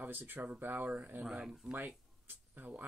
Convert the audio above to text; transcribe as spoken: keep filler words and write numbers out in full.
Obviously Trevor Bauer and Right. um, Mike. Oh,